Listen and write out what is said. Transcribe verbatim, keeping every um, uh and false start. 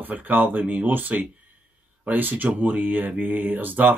الكاظمي يوصي رئيس الجمهورية بإصدار.